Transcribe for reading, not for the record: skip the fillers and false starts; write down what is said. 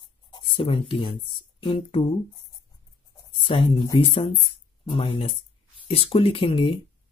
70 अंश into sine 20 अंश minus, इसको लिखेंगे।